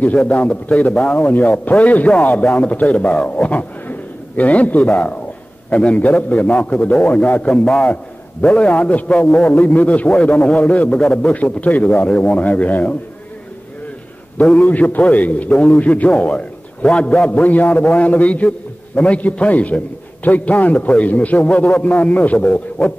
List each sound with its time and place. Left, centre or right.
0.0 s a man's voice: left
11.0 s a man's voice: centre
11.3 s a man's voice: left
14.6 s a man's voice: left
17.3 s a man's voice: left